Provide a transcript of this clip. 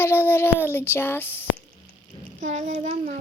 Paraları alacağız. Paraları ben mi